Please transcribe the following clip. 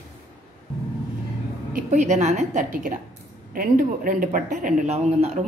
இப்போ இதை நான் தட்டிக்கிறேன். ரெண்டு பட்டை 2 லவங்கம் தான்.